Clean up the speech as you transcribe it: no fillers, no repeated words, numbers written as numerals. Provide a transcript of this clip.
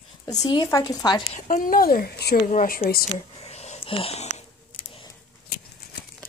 Let's see if I can find another Sugar Rush Racer.